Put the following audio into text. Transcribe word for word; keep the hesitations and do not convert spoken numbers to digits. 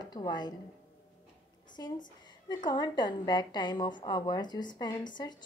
Worthwhile. Since we can't turn back time of hours you spend searching.